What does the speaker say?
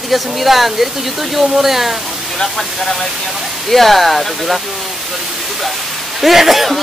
39, jadi 77 umurnya. 78 sekarang lahirnya, Bang. Iya, 78. 2017.